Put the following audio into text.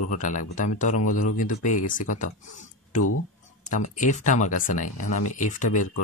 দৈর্ঘ্যটা লাগবে। তো আমি তরঙ্গ দৈর্ঘ্য কিন্তু পেয়ে গেছি কত? 2। তো আমি এফটা আমার কাছে নাই, এখন আমি এফটা বের করব।